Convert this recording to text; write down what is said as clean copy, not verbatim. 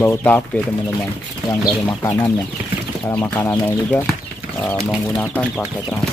Bau tape teman-teman yang dari makanannya, karena makanannya juga menggunakan pakai.